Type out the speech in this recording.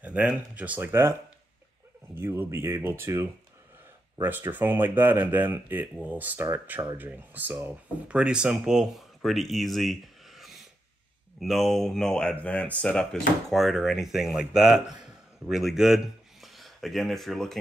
And then just like that, you will be able to rest your phone like that, and then it will start charging. So pretty simple, pretty easy. No advanced setup is required or anything like that. Really good. Again, if you're looking